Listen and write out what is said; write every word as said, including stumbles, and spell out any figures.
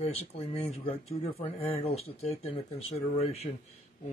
Basically means we've got two different angles to take into consideration.